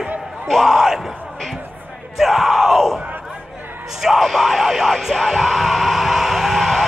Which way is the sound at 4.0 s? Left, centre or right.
Centre.